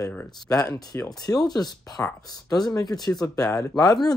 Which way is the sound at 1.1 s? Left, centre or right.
Left.